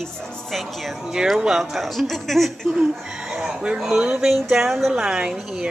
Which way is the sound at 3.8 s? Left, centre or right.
Centre.